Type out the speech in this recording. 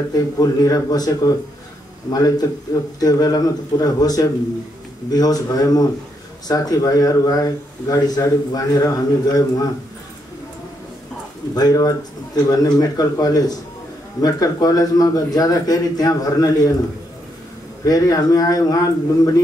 त्यही पुलनिर बसेको। मलाई त त्यो बेलामा त पुरा होसै बेहोस भएँ म। साथीभाइहरू आए, गाडी साडी बाँधेर हामी गयौँ उहाँ भैरवा त्यो भन्ने मेडिकल कलेज। मेडिकल कलेजमा जाँदाखेरि त्यहाँ भर्ना लिएन। फेरि हामी आयौँ उहाँ लुम्बिनी।